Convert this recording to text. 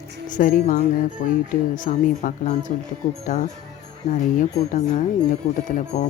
சரி வாங்க போயிட்டு சாமியை பார்க்கலான்னு சொல்லிட்டு கூப்பிட்டா நிறைய கூட்டங்க. இந்த கூட்டத்தில் போக.